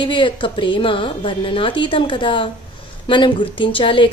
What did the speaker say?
యొక్క ప్రేమ వర్ణనాతీతం కదా. మనం గుర్తించాలే.